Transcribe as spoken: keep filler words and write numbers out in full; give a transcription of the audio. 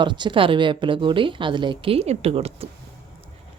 കുറച്ച് കറിവേപ്പില കൂടി അതിലേക്ക് ഇട്ട് കൊടുത്തു.